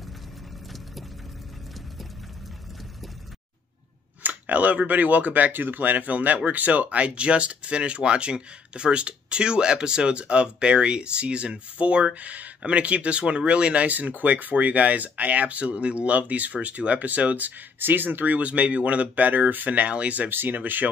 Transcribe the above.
Hello everybody, welcome back to the Planet Film Network. So I just finished watching the first two episodes of Barry Season 4. I'm going to keep this one really nice and quick for you guys. I absolutely love these first two episodes. Season 3 was maybe one of the better finales I've seen of a show.